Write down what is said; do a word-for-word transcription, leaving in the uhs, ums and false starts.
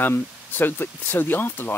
Um, so the, so the afterlife.